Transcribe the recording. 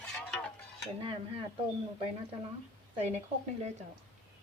ใส่น้ำห้าต้มลงไปเนาะเจ้าเนาะ ใส่ในครกนี่เลยเจ้า